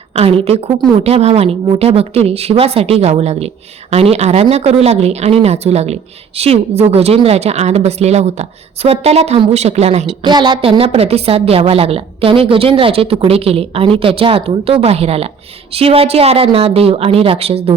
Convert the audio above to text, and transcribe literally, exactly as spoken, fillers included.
आणि ते खूप मोठ्या भावाने, मोठ्या भक्तीने शिवासाठी गाऊ लागले आणि आराधना करू लागले आणि नाचू लागले. शिव, जो गजेंद्राच्या आत बसलेला होता, स्वतःला थांबवू शकला नाही. त्याला त्यांना प्रतिसाद द्यावा लागला. त्याने गजेंद्राचे तुकडे केले आणि त्याच्या आतून तो बाहेर आला. शिवाची आराधना देव आणि राक्षस.